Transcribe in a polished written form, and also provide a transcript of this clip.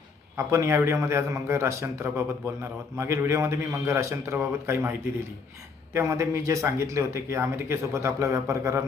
आपण या व्हिडिओमध्ये आज मंगळ राश्यांतराबाबत बोलणार आहोत. मागील व्हिडिओमध्ये मी मंगळ राश्यांतराबाबत काही माहिती दिली. त्यामध्ये मी जे सांगितले होते की अमेरिकेसोबत आपला व्यापार करार.